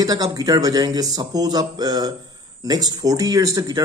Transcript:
तक आप गिटार बजाएंगे, सपोज आप नेक्स्ट 40 इयर्स तक गिटार।